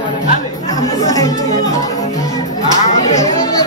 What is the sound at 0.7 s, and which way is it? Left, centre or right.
Speech, centre.